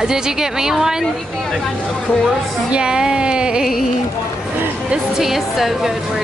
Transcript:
Did you get me one? Of course. Yay! This tea is so good. We're